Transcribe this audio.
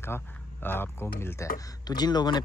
का आपको मिलता है। तो जिन लोगों ने।